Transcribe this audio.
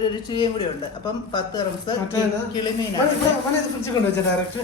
ഒരു ഇച്ചിരിയും കൂടി ഉണ്ട്. അപ്പം 10 ദിർഹംസ് കിളിമീനാണ്. ഫ്രിഡ്ജിൽ കൊണ്ടുവച്ച ഡയറക്റ്റ്.